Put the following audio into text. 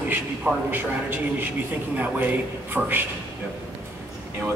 Should be part of your strategy, and you should be thinking that way first. Yep. And with